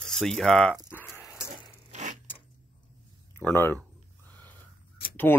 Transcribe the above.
Seat height, or no, 20.